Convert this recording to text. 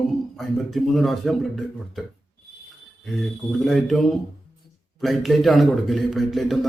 53 പ്രാവശ്യം ബ്ലഡ് കൊടുത്ത്. കൂടുതലായിട്ടും പ്ലേറ്റ്ലെറ്റ് ആണ് കൊടുക്കൽ. പ്ലേറ്റ്ലെറ്റ് എന്താ?